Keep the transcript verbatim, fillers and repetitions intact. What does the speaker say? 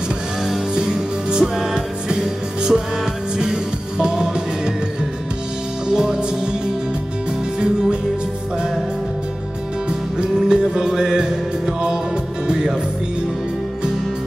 Try to, try to, try to forget. I watch you through angel fire and never let you know the way I feel.